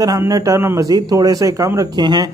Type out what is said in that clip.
हमने टर्न मजीद थोड़े से कम रखे हैं।